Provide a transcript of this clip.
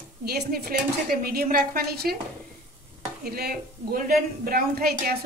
ગેસની ફ્લેમ છે તે મીડિયમ રાખવાની છે, એટલે ગોલ્ડન બ્રાઉન થાય ત્યાં.